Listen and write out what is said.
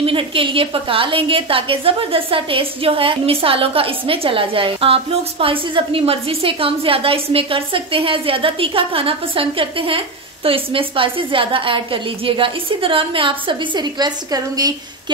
Minute के लिए पका लेंगे ताकि जबरदस्त सा टेस्ट जो है इन मसालों का इसमें चला जाए। आप लोग स्पाइसेस अपनी मर्जी से कम ज्यादा इसमें कर सकते हैं। ज्यादा तीखा खाना पसंद करते हैं तो इसमें स्पाइसेस ज्यादा ऐड कर लीजिएगा। इसी दौरान मैं आप सभी से रिक्वेस्ट करूंगी कि